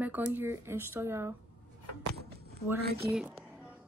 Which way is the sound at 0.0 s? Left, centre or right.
Centre.